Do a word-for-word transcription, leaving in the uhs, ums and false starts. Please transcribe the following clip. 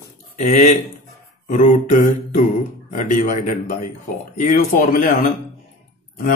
A root two divided by four. ഈ ഒരു ഫോർമുലയാണ്.